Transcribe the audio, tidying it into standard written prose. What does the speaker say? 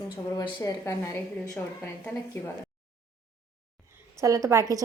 तुमच्याबरोबर शेअर करणार आहे. व्हिडिओ शेवटपर्यंत नक्की बघा. चला तर बाकीच्या.